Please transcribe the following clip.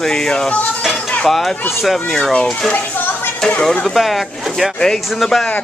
The 5 to 7 year olds. Go to the back. Yeah, eggs in the back.